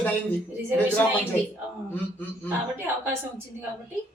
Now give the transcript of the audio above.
అయింది. రిజర్వేషన్ అయింది. కాబట్టి అవకాశం వచ్చింది కాబట్టి.